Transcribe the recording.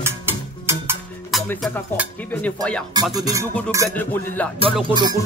Jɔn bɛ se ka fɔ k'i bɛ nin fɔ yan, fasoden jugu dun bɛɛ de bolila jɔlɔkolokolo.